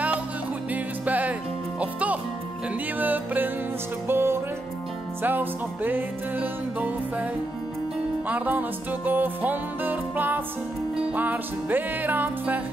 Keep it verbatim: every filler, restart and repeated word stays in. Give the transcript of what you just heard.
Zelden goed nieuws bij. Of toch een nieuwe prins geboren, zelfs nog beter een dolfijn. Maar dan een stuk of honderd plaatsen waar ze weer aan het vechten.